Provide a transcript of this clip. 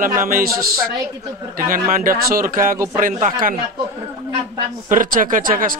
Dalam nama Yesus, dengan mandat surga aku perintahkan berjaga-jaga.